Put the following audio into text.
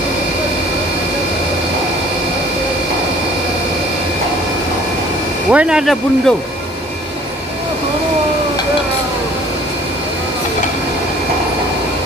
When are the bundo?